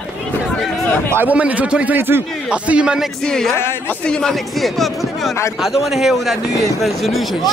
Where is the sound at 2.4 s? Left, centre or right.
Centre.